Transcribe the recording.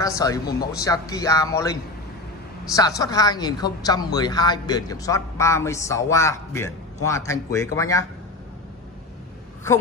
Đã sở hữu một mẫu xe Kia Morning sản xuất 2012, biển kiểm soát 36A, biển Hoa Thanh Quế các bác nhá.